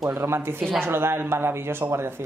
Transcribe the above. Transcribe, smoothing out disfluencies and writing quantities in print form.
Pues el romanticismo se lo da el maravilloso Guardia Civil.